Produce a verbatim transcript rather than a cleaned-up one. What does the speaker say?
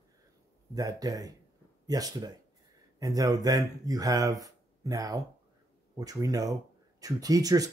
that day, yesterday. And so then you have now, which we know, two teachers.